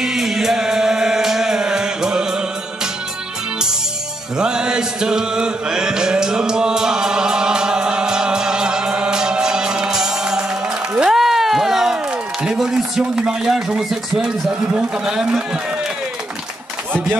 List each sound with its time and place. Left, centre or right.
0.0 s music: centre
4.4 s chant: centre
11.0 s a sound: centre
12.4 s a man's voice: centre